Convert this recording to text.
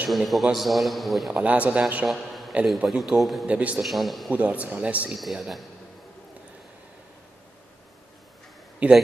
Fog azzal, hogy a lázadása előbb vagy utóbb, de biztosan kudarcra lesz ítélve. Ide.